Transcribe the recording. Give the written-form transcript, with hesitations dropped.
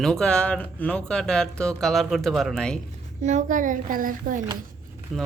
নৌকাটার তো কালার করতে পারো নাই। নৌকার কালার করে নাই।